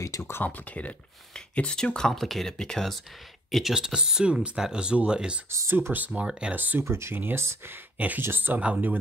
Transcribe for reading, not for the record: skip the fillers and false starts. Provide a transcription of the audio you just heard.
Too complicated. It's too complicated because it just assumes that Azula is super smart and a super genius, and she just somehow knew in